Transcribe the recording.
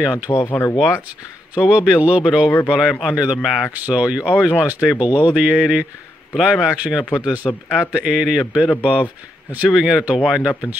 On 1200 watts. So it will be a little bit over, but I am under the max. So you always want to stay below the 80, but I'm actually going to put this up at the 80, a bit above, and see if we can get it to wind up and